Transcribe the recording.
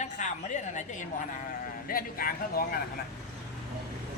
ข้ามมาเนี่ยนะ จะเห็นบ่นะ แล่นอยู่กลางถนนอะนะ